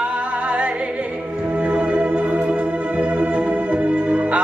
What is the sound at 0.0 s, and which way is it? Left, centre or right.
Music, right.